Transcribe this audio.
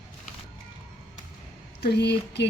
तर ही 1 के.